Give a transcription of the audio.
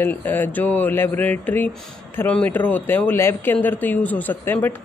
जो laboratory thermometer होते हैं वो लैब के अंदर तो यूज़ हो सकते हैं, बट।